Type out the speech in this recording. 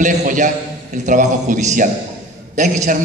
Ya el trabajo judicial. Y hay que echar